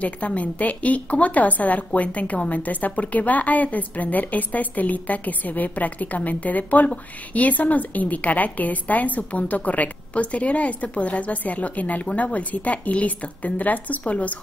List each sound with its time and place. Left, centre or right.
0.0 s a woman's voice: left